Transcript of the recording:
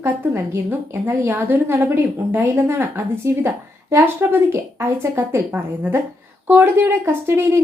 കത്ത് നൽകിയിരുന്നു. എന്നാൽ യാതൊരു നടപടിയും ഉണ്ടായില്ലെന്നാണ് അതിജീവിത രാഷ്ട്രപതിക്ക് അയച്ച കത്തിൽ പറയുന്നത്. കോടതിയുടെ കസ്റ്റഡിയിൽ.